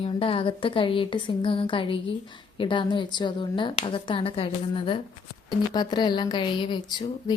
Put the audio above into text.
അതുകൊണ്ട് അകത്ത് കഴുകിയിട്ട് സിങ്ക് അങ്ങ് കഴുകി ഇടാമെന്ന് വെച്ചു. അതുകൊണ്ട് അകത്താണ് കഴുകുന്നത്. കഞ്ഞിപ്പാത്രം എല്ലാം കഴുകി വെച്ചു. ഇത്.